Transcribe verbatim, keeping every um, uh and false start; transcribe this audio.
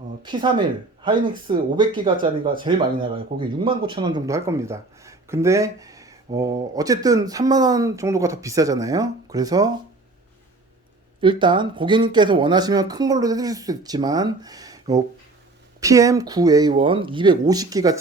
어, 피삼십일 하이닉스 오백 기가짜리가 제일 많이 나가요. 그게 육만 구천 원 정도 할 겁니다. 근데 어, 어쨌든 삼만 원 정도가 더 비싸잖아요. 그래서 일단 고객님께서 원하시면 큰 걸로 해드릴 수 있지만 어, 피엠 구 에이 원 이백오십 기가.